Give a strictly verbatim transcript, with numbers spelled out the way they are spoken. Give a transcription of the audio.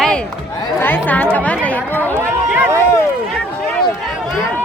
สายสารกับว่าไหนโอ้.